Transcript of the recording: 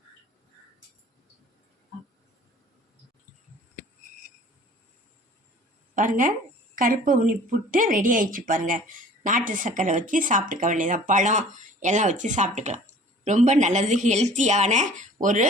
பாருங்கள், கருப்பு உனி புட்டு ரெடி ஆயிடுச்சு பாருங்கள். நாட்டு சர்க்கரை வச்சு சாப்பிட்டுக்க வேண்டியதான். பழம் எல்லாம் வச்சு சாப்பிட்டுக்கலாம். ரொம்ப நல்லது, ஹெல்த்தியான ஒரு.